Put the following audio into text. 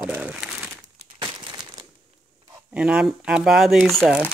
Of. And I buy these